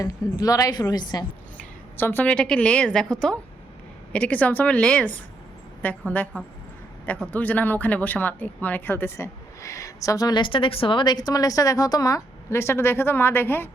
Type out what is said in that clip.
লড়াই শুরু হয়েছে। চমচমের এটা কি লেজ? দেখো তো, এটা কি চমচমের লেজ? দেখো দেখো দেখো, দুজন এখন ওখানে বসে মানে খেলতেছে। চমচমের লেজটা দেখছো বাবা? দেখি তোমার লেজটা দেখাও তো মা, লেজটা একটু দেখে তো মা, দেখে।